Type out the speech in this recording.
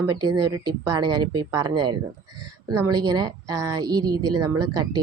പറ്റുന്ന ഒരു ടിപ്പാണ് ഞാനിപ്പോൾ ഈ പറഞ്ഞു തരുന്നത്. നമ്മളിങ്ങനെ ഈ രീതിയിൽ നമ്മൾ കട്ട്.